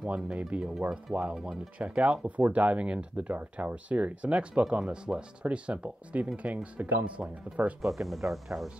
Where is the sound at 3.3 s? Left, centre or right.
Right.